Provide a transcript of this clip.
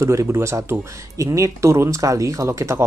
2021. Ini turun sekali kalau kita